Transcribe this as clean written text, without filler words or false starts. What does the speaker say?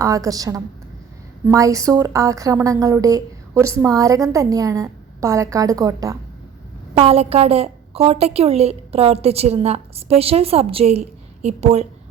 ആകർഷണം. മൈസൂർ ആക്രമണങ്ങളുടെ ഒരു സ്മാരകം തന്നെയാണ് പാലക്കാട് കോട്ട. പാലക്കാട് കോട്ടയ്ക്കുള്ളിൽ പ്രവർത്തിച്ചിരുന്ന special sub jail ഇപ്പോൾ.